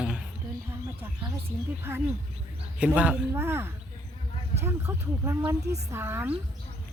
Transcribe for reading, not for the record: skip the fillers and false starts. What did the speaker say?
เดินทางมาจากกาฬสินธุ์พี่พันธ์ เห็นว่า ได้ยินว่า ช่างเขาถูกรางวัลที่3